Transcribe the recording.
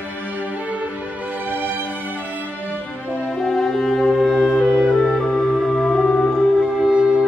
(no speech)